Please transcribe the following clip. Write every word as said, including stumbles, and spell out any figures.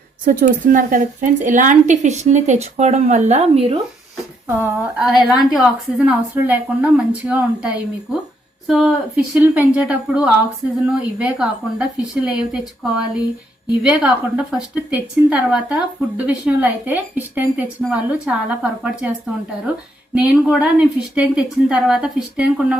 So చూస్తున్నారు కదా friends, ఇలాంటి ఫిష్ని తెచ్చుకోవడం వల్ల మీరు ఆ, ఎలాంటి ఆక్సిజన్ అవసరం లేకుండా మంచిగా ఉంటాయి మీకు. సో ఫిష్లు పెంచేటప్పుడు ఆక్సిజన్ ఇవే కాకుండా ఫిష్లు ఏవి తెచ్చుకోవాలి, ఇవే కాకుండా ఫస్ట్ తెచ్చిన తర్వాత ఫుడ్ విషయంలో అయితే ఫిష్ ట్యాంక్ తెచ్చిన వాళ్ళు చాలా పొరపాటు చేస్తూ ఉంటారు. నేను కూడా నేను ఫిష్ ట్యాంక్ తెచ్చిన తర్వాత ఫిష్ ట్యాంక్ ఉన్న.